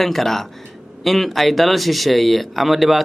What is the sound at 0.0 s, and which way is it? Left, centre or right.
Speech, centre.